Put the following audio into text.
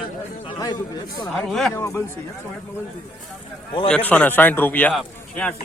160 રૂપિયા.